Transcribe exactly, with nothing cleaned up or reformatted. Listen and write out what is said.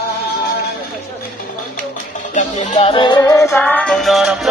La tienda regresa.